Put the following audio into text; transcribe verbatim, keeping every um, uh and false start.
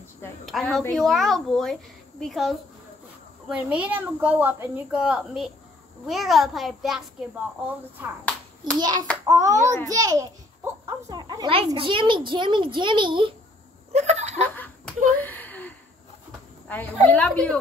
I hope you are a boy, because when me and Emma grow up and you grow up, me, we're gonna play basketball all the time. Yes, all Yeah. day. Oh, I'm sorry. I didn't Like Jimmy, Jimmy, Jimmy. I, we love you.